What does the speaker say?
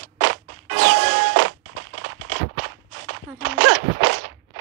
หาทาง